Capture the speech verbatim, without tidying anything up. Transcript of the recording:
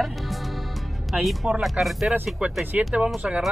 Ahí por la carretera cincuenta y siete vamos a agarrar.